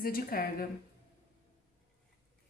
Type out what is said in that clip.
De carga.